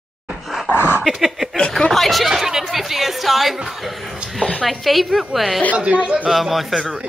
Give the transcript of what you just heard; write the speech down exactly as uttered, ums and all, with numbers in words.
My children in fifty years' time. My favourite word. Uh, my favourite.